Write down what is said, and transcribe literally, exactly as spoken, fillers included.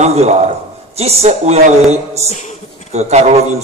Villar. Ti se ujali k Karlovým.